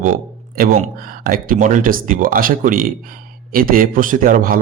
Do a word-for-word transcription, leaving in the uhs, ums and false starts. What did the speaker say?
এবং একটি model test দিব। আশা করি এতে প্রস্তুতি আরও ভালো।